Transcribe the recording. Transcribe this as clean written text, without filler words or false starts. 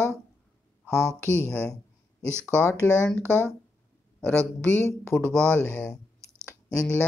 Hockey है। Scotland का rugby football है। इंग्लैंड।